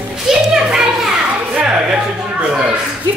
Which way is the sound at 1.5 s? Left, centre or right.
Right.